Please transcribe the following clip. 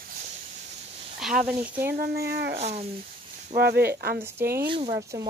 Have any stains on there, rub it on the stain, rub some